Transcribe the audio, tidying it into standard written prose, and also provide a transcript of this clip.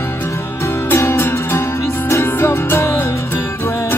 This is amazing grace.